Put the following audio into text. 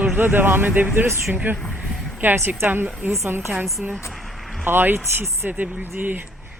Da devam edebiliriz çünkü gerçekten insanın kendisini ait hissedebildiği.